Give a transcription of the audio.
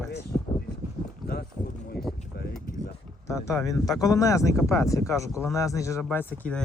Зараз формується тепер який запах. Та, він та колонезний капець, я кажу, колонезний жеребець такий.